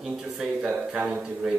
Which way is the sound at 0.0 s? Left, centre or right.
Centre.